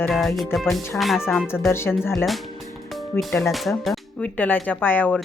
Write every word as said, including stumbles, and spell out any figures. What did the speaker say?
तर इथं पण छान असं आमचं दर्शन झालं विठ्ठलाचं. विठ्ठलाच्या पायावर.